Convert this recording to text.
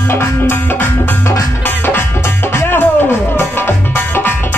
जय हो।